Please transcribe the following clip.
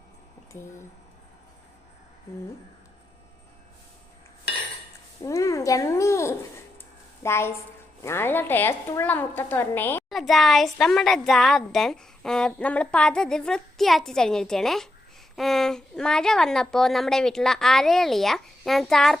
Yummy guys, നല്ല ടേസ്റ്റുള്ള മുട്ടത്തോരനെ. Guys, നമ്മുടെ ഗാർഡൻ നമ്മൾ പകുതി വൃത്തിയാക്കി കഴിഞ്ഞിരിക്കണേ. മഴ വന്നപ്പോൾ നമ്മുടെ വീട്ടിലെ അരളിയ ഞാൻ.